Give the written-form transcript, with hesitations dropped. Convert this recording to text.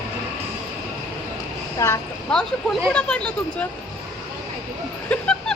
मावशी, फुल कुठं पडलं तुमचं?